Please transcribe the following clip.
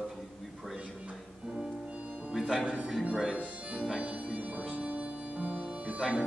You. We praise your name. We thank you for your grace. We thank you for your mercy. We thank you.